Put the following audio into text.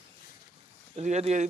এদিকে এদিকে।